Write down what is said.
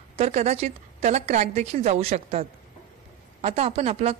तर कदाचित त्याला क्रॅक देखील जाऊ शकतात. आता आपण आपला